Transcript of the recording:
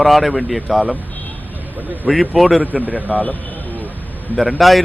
போராட வேண்டிய காலம், விழிப்போடு இருக்கின்ற காலம். இந்த 2000.